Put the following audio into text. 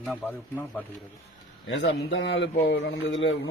என்ன பாதுகாப்புனா பார்த்துக்கிறது. ஏன் சார், முந்தா நாள் இப்போ நடந்ததுல?